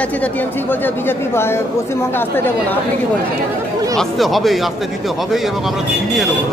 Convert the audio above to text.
আছে যে টিএমসি বলছে বিজেপি পশ্চিমবঙ্গে আসতে দেবো না, আপনি কি বলছেন? আসতে হবেই, আসতে দিতে হবেই এবং আমরা ছিনিয়ে নেবো।